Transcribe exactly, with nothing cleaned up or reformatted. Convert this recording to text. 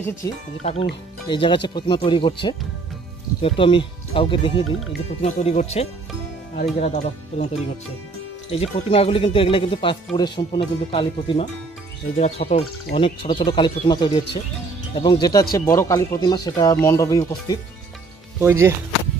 এসেছি যে কাকু এই জায়গায় হচ্ছে প্রতিমা তৈরি করছে, তো একটু আমি কাউকে দেখিয়ে দিই। এই যে প্রতিমা তৈরি করছে, আর এই জায়গায় দাদা প্রতিমা তৈরি করছে। এই যে প্রতিমাগুলি কিন্তু এগুলো কিন্তু পাঁচপুরের সম্পূর্ণ কিন্তু কালী প্রতিমা। এই জায়গায় ছোট অনেক ছোট ছোট কালী প্রতিমা তৈরি হচ্ছে, এবং যেটা হচ্ছে বড় কালী প্রতিমা সেটা মণ্ডপে উপস্থিত। তো এই যে।